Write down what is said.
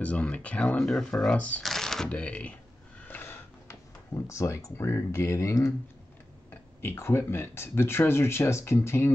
Is on the calendar for us today? Looks like we're getting equipment. The treasure chest contains